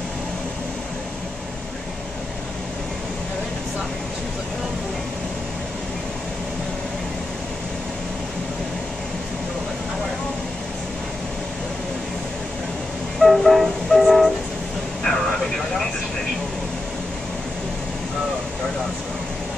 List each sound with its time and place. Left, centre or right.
13.2 s train: centre